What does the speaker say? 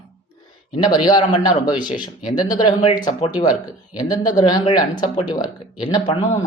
என்ன பரிகாரம் பண்ணால் ரொம்ப விசேஷம், எந்தெந்த கிரகங்கள் சப்போர்ட்டிவாக இருக்குது, எந்தெந்த கிரகங்கள் அன்சப்போர்ட்டிவாக இருக்குது, என்ன பண்ணணும்.